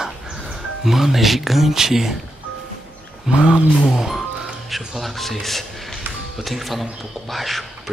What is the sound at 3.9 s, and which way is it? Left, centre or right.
A man's voice, centre.